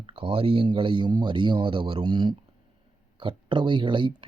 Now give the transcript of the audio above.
காரியங்களையும் அறியாதவரும் கற்றவைகளை.